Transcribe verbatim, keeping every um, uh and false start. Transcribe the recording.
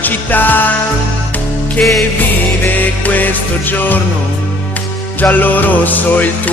Città che vive questo giorno, giallo rosso il tuo.